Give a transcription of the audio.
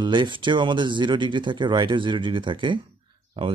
লেফটেও আমাদের 0 ডিগ্রি থাকে, রাইটেও 0 ডিগ্রি থাকে। আমাদের।